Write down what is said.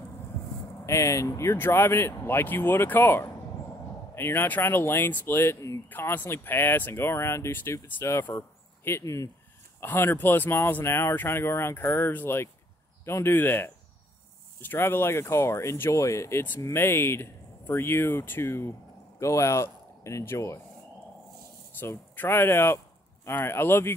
And you're driving it like you would a car. And you're not trying to lane split and constantly pass and go around and do stupid stuff or hitting 100 plus miles an hour trying to go around curves. Like, don't do that. Just drive it like a car. Enjoy it. It's made for you to go out and enjoy. So try it out. All right. I love you.